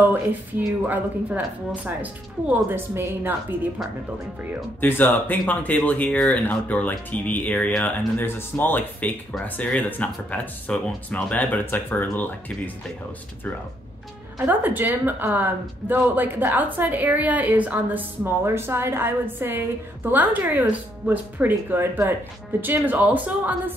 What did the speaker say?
So if you are looking for that full-sized pool, this may not be the apartment building for you. There's a ping pong table here, an outdoor like TV area, and then there's a small like fake grass area that's not for pets, so it won't smell bad, but it's like for little activities that they host throughout. I thought the gym, though, like the outside area is on the smaller side, I would say. The lounge area was pretty good, but the gym is also on the